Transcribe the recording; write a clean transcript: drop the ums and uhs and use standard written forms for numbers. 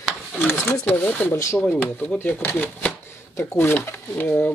И смысла в этом большого нету. Вот я купил такую.